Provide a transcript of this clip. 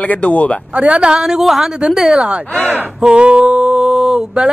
Laga dawooba. Aryaadhaha, anigu waxaan idin dhihi lahay how.